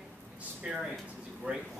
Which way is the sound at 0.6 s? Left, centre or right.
Centre.